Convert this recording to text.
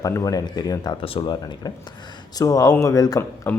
பண்ணுவேன்னு எனக்கு தெரியும் தாத்தா சொல்லுவார்னு நினைக்கிறேன். ஸோ அவங்க welcome.